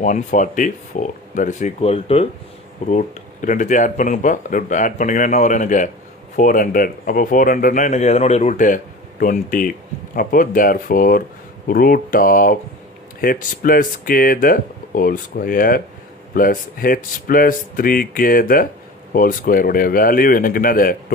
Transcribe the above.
144. That is equal to root ரெண்டுத்தையும் add பண்ணுங்கப்பா. Add பண்ணிங்கன்னா என்ன வரும் எனக்கு? 400. அப்போ 400னா எனக்கு எதனுடைய ரூட்டு? 20. அப்போது therefore root of h plus k the whole square plus h plus 3k the whole square உடைய வேல்யூ எனக்கு என்னது?